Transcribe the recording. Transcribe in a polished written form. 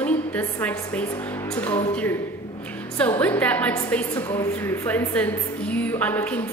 Only this much space to go through. So with that much space to go through, for instance, you are looking